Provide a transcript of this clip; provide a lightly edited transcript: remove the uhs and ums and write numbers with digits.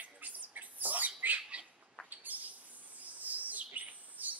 (no speech)